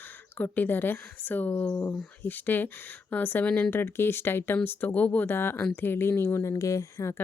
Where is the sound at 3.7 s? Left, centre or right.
Left.